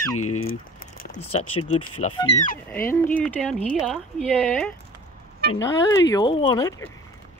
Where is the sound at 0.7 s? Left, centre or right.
Left.